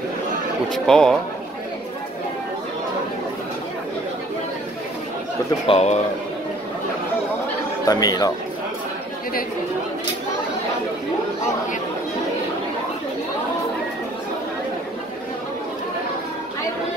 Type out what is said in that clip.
Kuv tsis paub os. Koj twb pom tais mis los?